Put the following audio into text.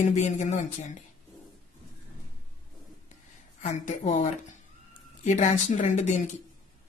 దీన్ని బిఎన్ కింద ఉంచేయండి, అంతే, ఓవర్. ఈ ట్రాన్సిషన్ రెండు దీనికి.